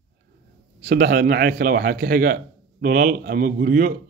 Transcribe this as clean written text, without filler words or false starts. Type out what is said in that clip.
Saddexda dhinacee kale waxaa ka xiga dhulal ama guryo.